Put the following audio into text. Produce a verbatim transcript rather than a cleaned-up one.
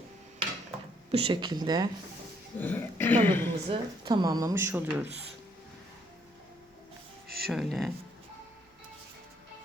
Bu şekilde kalıbımızı tamamlamış oluyoruz. Şöyle.